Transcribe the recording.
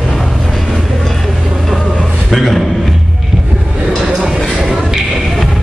Venga.